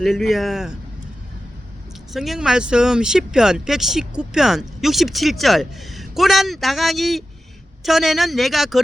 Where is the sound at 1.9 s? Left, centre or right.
Centre.